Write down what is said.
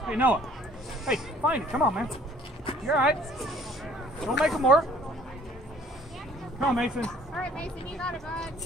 Hey, Noah. Hey, find it. Come on, man. You're all right. Don't make them work. Come on, Mason. All right, Mason, you got it, bud.